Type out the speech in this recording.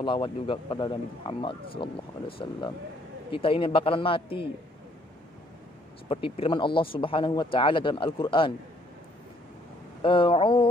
Salawat juga kepada Nabi Muhammad sallallahu alaihi wasallam. Kita ini bakalan mati. Seperti firman Allah Subhanahu wa taala dalam Al-Qur'an. A'udzu.